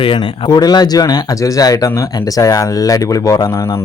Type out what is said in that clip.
വഴിയാണ്. കൂടെയുള്ള അജുവാണ്. അജു ഒരു ചായ തന്നു. എന്റെ ചായ നല്ല അടിപൊളി ബോറാന്ന്.